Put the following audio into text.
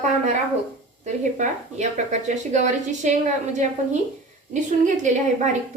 पाहणार आहोत. तर हे पहा, या प्रकारची अशी गवारीची शेंग म्हणजे आपण ही निसून घेतलेली आहे बारीक.